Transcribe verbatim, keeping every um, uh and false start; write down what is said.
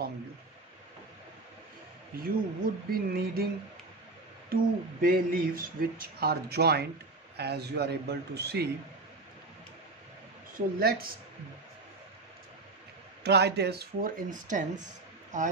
From you. You would be needing two bay leaves which are joined, as you are able to see. So let's try this. For instance, I